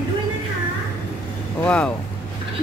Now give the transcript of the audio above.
Wow.